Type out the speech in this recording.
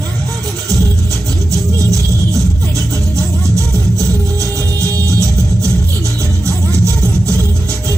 വരാത്തതെന്തേ N തുമ്പി നീ അരികിൽ വരാത്തതെന്തേ? ഇനിയും വരാത്തതെന്തേ?